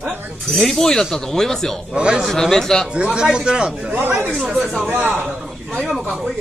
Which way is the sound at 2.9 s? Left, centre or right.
Centre.